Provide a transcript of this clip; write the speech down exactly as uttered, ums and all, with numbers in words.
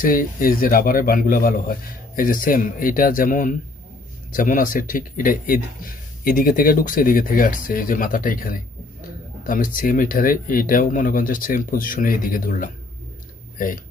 এই যে রাবারের বানগুলো ভালো হয়, এই যে সেম এইটা যেমন যেমন আছে ঠিক এটা এদিকে থেকে ঢুকছে, এদিকে থেকে আসছে, এই যে মাথাটা এখানে। তো আমি সেম এটারে এইটাও মনে করেন যে সেম পজিশনে এদিকে ধরলাম, এই।